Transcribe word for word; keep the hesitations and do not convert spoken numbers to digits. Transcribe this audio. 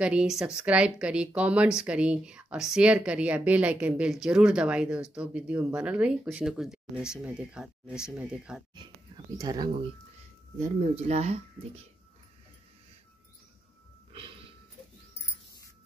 करी, सब्सक्राइब करी, कमेंट्स करी और शेयर करी आ बेल आइकन बेल जरूर दबाई दोस्तों। वीडियो में बनल रही, कुछ न कुछ मैं से मैं दिखा मैं से मैं दिखा। अब इधर रंग होगी, इधर में उजला है, देखिए।